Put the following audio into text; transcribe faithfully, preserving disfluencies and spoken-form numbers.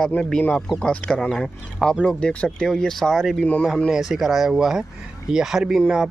में बीम आपको कास्ट कराना है। आप लोग देख सकते हो ये सारे बीमों में हमने ऐसे ही कराया हुआ है। ये हर बीम में आप।